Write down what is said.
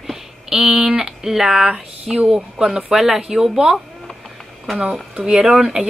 En la Hue, cuando fue a la Hue Ball, cuando tuvieron ellos.